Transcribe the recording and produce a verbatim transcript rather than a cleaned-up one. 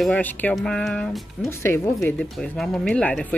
Eu acho que é uma... Não sei, vou ver depois. Uma mamilária. Foi.